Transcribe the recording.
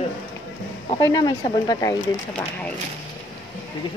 Okay na, may sabon pa tayo dun sa bahay.